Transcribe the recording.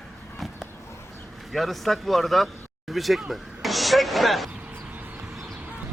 Yer ıslak bu arada. Bir çekme. Çekme.